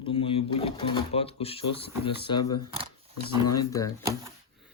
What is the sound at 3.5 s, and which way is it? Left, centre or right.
Speech, centre.